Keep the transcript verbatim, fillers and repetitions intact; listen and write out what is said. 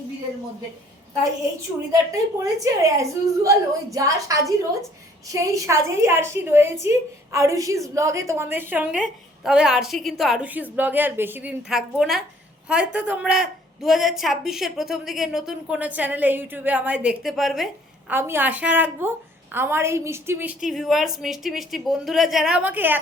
ভিড়ের মধ্যে। তাই এই চুড়িদারটাই পরেছি, আর অ্যাজ ইউজুয়াল ওই যা সাজি রোজ সেই সাজেই আরশি রয়েছি আরুষিস ব্লগে তোমাদের সঙ্গে। তবে আরশি কিন্তু আরুষিস ব্লগে আর বেশি দিন থাকবো না, হয়তো তোমরা দু হাজার ছাব্বিশের প্রথম দিকে নতুন কোনো চ্যানেলে ইউটিউবে আমায় দেখতে পারবে। আমি আশা রাখবো আমার এই মিষ্টি মিষ্টি ভিউয়ার্স, মিষ্টি মিষ্টি বন্ধুরা যারা আমাকে।